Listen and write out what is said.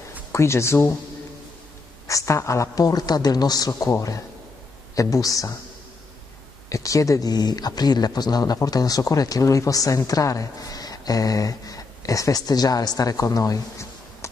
Qui Gesù sta alla porta del nostro cuore e bussa e chiede di aprire la porta del nostro cuore, che Lui possa entrare e festeggiare, stare con noi.